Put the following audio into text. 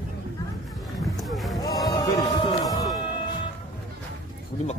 우리 막.